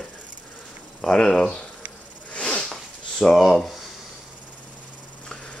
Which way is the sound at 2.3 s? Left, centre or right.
Left.